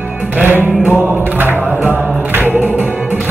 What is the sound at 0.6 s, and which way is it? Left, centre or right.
Chant, right.